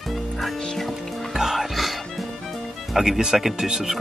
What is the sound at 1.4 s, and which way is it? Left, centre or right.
Music, centre.